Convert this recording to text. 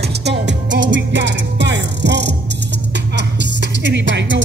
Stone. All we got is fire bones. Anybody know?